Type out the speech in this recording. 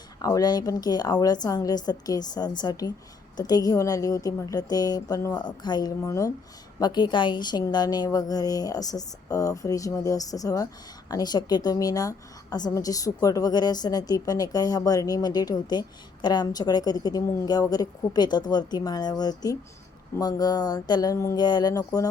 आवळ्याने पण आवळ्या चांगले असतात केसांसाठी, तर ते घेऊन आली होती. म्हटलं ते पण खाईल म्हणून. बाकी काही शेंगदाणे वगैरे असंच फ्रीजमध्ये असतं सगळं. आणि शक्यतो मी ना असं म्हणजे सुकट वगैरे असतं ना, ती पण एका ह्या बरणीमध्ये ठेवते, कारण आमच्याकडे कधी कधी मुंग्या वगैरे खूप येतात वरती माळ्यावरती. मग त्याला मुंग्या यायला नको ना.